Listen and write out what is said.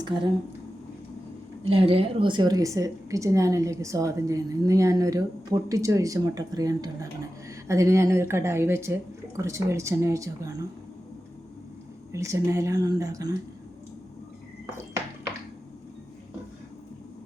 നമസ്കാരം. എല്ലാവരെയും Rossi Varghese kitchen ചാനലിലേക്ക് സ്വാഗതം ചെയ്യുന്നു. ഇന്ന് ഞാനൊരു പൊട്ടിച്ചൊഴിച്ച മുട്ടക്കറിയാണ് ഉണ്ടാക്കുന്നത്. അതിന് ഞാനൊരു കടായി വെച്ച് കുറച്ച് വെളിച്ചെണ്ണ ഒഴിച്ച് വെക്കുകയാണ്. വെളിച്ചെണ്ണയിലാണ് ഉണ്ടാക്കുന്നത്.